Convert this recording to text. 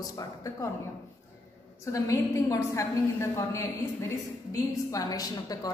Part of the cornea. So the main thing what's happening in the cornea is there is desquamation of the cornea.